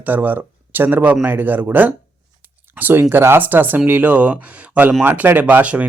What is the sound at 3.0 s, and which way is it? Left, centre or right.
Speech, right.